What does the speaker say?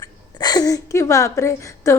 की बापरे तो.